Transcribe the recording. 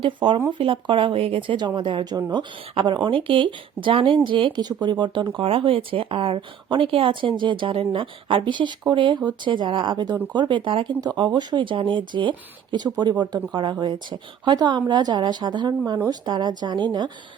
ফর্মও fill up করা হয়ে গেছে জমা দেওয়ার জন্য। আবার অনেকেই জানেন যে কিছু পরিবর্তন করা হয়েছে, আর অনেকে আছেন যে জানেন না। আর বিশেষ করে হচ্ছে যারা আবেদন করবে তারা কিন্তু অবশ্যই জানে যে কিছু পরিবর্তন করা হয়েছে। হয়তো আমরা যারা সাধারণ মানুষ তারা জানি না।